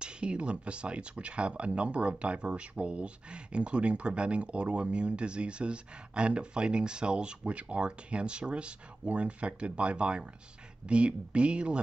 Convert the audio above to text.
T lymphocytes, which have a number of diverse roles, including preventing autoimmune diseases and fighting cells which are cancerous or infected by virus. The B